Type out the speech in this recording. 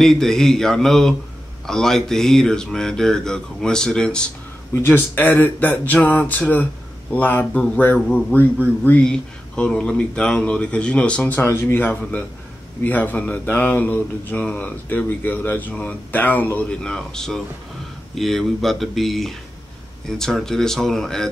Need the heat. Y'all know I like the heaters, man. There you go. Coincidence. We just added that John to the library. Hold on, let me download it, because you know sometimes you be having to download the Johns. There we go. That John downloaded now. So yeah, we about to be in turn to this. Hold on, add.